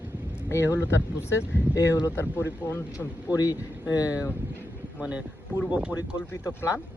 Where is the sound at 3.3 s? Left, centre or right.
Left.